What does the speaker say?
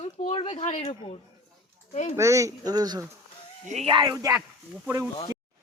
পড়বে ঘাড়ের উপর। এই। এই, এই দেখ উপরে উঠছে।